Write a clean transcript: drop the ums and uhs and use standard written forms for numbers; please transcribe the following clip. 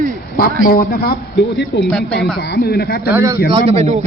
ปรับโหมดนะครับ ดูที่ปุ่มทางฝั่งขวามือนะครับ จะมีเขียนว่าโหมด